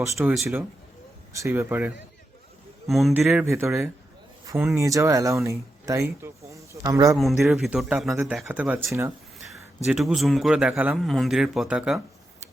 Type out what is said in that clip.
কষ্ট হয়েছিল সেই ব্যাপারে। মন্দিরের ভেতরে ফোন নিয়ে যাওয়া অ্যালাউ নেই, তাই আমরা মন্দিরের ভিতরটা আপনাদের দেখাতে পারছি না। যেটুকু জুম করে দেখালাম মন্দিরের পতাকা।